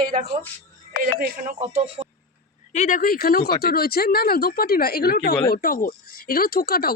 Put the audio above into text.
এই দেখো, এই দেখো এখানেও কত, এই দেখো এখানেও কত রয়েছে। না না দোপাটি না, এগুলো টগর, টগর, এগুলো থোকা টগর।